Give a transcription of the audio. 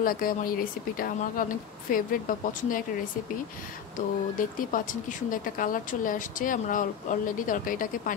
লাগে আমার এই রেসিপিটা, আমার অনেক ফেভারিট বা পছন্দের একটা রেসিপি। তো দেখতেই পাচ্ছেন কি সুন্দর একটা কালার চলে আসছে। আমরা অলরেডি তরকারিটাকে পানি